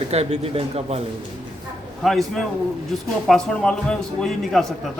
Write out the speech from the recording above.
काय भीती डंका पाले। हाँ, इसमें जिसको पासवर्ड मालूम है वही निकाल सकता था।